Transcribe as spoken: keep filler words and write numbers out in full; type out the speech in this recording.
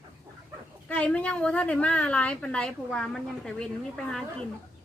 ไก่มันยังบ่ทันได้มาหลายปานใดเพราะว่ามันยังแต่เว้นมีไปหากิน